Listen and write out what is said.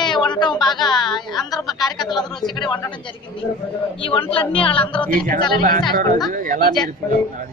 వండటం బాగా అందరూ మా కార్యకర్తలు అందరూ వచ్చి ఇక్కడే వండటం జరిగింది. ఈ వంటలన్నీ వాళ్ళందరూ తినిపించాలని ఆశపడతాం.